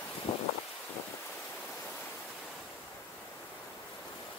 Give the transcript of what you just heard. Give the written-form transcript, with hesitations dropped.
(no speech)